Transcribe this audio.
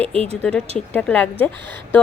এই জুতোটা ঠিকঠাক লাগছে। তো।